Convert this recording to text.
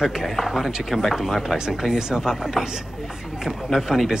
Okay, why don't you come back to my place and clean yourself up a bit? Come on, no funny business.